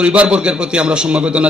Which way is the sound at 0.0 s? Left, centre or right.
Right.